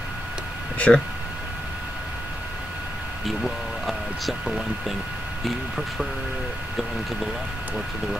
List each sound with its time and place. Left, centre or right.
0.7 s speech: left
3.3 s speech: centre